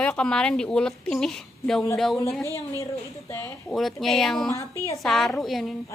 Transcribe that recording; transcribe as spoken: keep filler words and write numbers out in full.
Kemarin diuletin nih daun-daunnya. Uletnya yang niru itu teh. Uletnya yang mati ya, saru ya nih.